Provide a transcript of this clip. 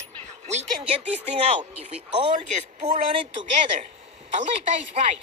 We can get this thing out if we all just pull on it together. Alita is right.